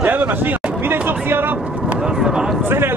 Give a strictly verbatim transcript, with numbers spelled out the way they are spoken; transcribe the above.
جابر ماشي، مين يسوق سيارة؟ صحيح.